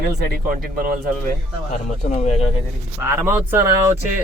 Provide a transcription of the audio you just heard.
साठी कॉन्टेंट बनवायला चालू आहे. फार्मचं नाव वेगळं काहीतरी. फार्म हाऊसचं नावाचे.